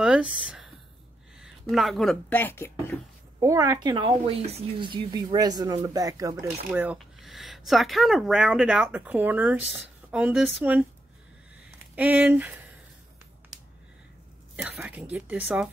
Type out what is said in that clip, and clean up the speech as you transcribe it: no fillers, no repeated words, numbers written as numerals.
I'm not going to back it. Or I can always use UV resin on the back of it as well. So I kind of rounded out the corners on this one. And if I can get this off.